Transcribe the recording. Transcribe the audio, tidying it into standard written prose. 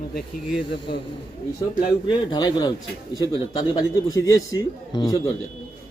দেখি গিয়ে এইসব প্লাই উপরে ঢালাই করা হচ্ছে। এইসব দরজা তাদের বাড়িতে বসে দিয়ে এসেছি, এইসব দরজা।